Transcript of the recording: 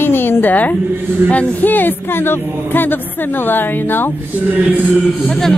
In there, and here is kind of similar, you know. But then